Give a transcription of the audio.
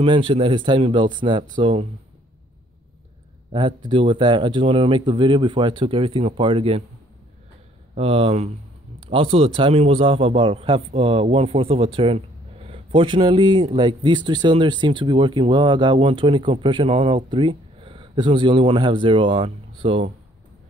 Mention that his timing belt snapped, so I had to deal with that. I just wanted to make the video before I took everything apart again. Also, the timing was off about half, 1/4 of a turn. Fortunately, like, these three cylinders seem to be working well. I got 120 compression on all three. This one's the only one I have 0 on. So.